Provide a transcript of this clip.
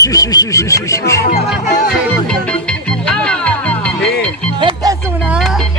Esta es una.